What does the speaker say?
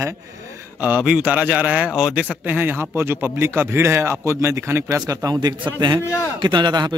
है, अभी उतारा जा रहा है। और देख सकते हैं यहाँ पर जो पब्लिक का भीड़ है, आपको मैं दिखाने का प्रयास करता हूँ। देख सकते हैं कितना ज़्यादा यहाँ पे।